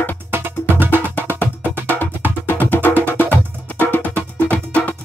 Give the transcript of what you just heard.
(no speech)